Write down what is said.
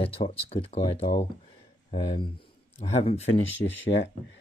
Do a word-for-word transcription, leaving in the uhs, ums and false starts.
Tots Good Guy doll. Um, I haven't finished this yet.